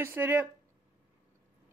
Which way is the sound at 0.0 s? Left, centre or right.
Right.